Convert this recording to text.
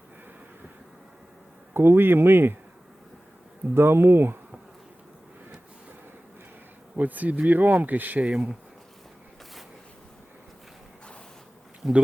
Коли ми дамо оці дві рамки ще йому.